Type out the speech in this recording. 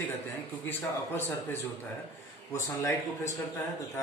कहते हैं क्योंकि इसका अपर सरफेस जो होता है वो सनलाइट को फेस करता है तथा।